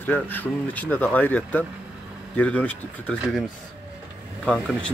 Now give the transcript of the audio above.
Şunun içinde de ayrıyetten geri dönüş filtresi dediğimiz tankın içinde.